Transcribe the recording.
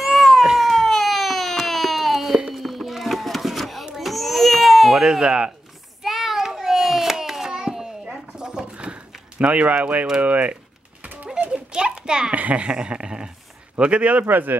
What is that? Salad. No, you're right. Wait, wait, wait, wait. Where did you get that? Look at the other present.